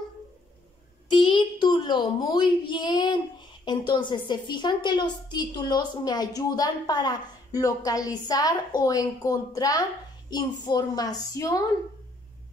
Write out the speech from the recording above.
Título, muy bien. Entonces, se fijan que los títulos me ayudan para localizar o encontrar información.